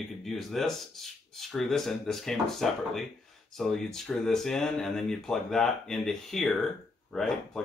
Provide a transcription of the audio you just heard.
You could use this, screw this in. This came separately. So you'd screw this in and then you'd plug that into here, right? Plug